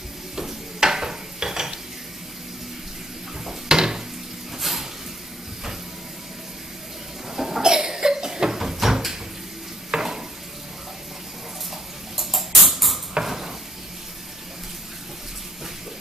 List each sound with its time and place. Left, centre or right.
0.4 s stir: centre
3.6 s a sound: centre
4.6 s a sound: centre
7.3 s cough: centre
9.8 s stir: centre
12.2 s music: centre
13.2 s dishes: centre